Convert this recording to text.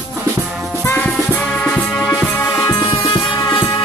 (no speech)